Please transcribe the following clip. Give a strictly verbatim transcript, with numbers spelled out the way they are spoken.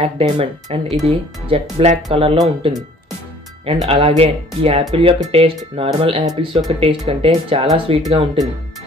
Diamond and ఇది jet black కలర్లో ఉంటుంది. అండ్ అలాగే ఈ యాపిల్ యొక్క taste normal apples యొక్క టేస్ట్ కంటే చాలా స్వీట్గా ఉంటుంది.